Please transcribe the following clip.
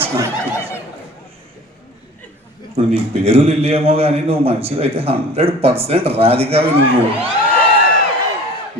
ఇప్పుడు నీ పేరు లిల్లీ ఏమో కానీ నువ్వు మనిషి అయితే 100% రాధికావి నువ్వు.